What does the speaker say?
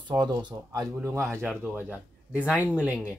100-200, आज बोलूँगा 1000-2000 डिज़ाइन मिलेंगे।